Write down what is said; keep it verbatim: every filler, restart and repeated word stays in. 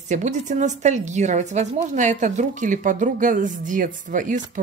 Будете ностальгировать. Возможно, это друг или подруга с детства, из